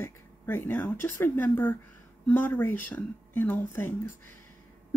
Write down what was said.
Right now. Just remember moderation in all things.